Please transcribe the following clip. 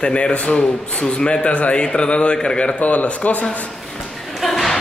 Tener sus metas ahí tratando de cargar todas las cosas.